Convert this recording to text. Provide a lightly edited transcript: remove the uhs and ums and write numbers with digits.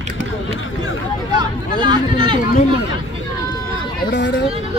അവിടെ ആരാ?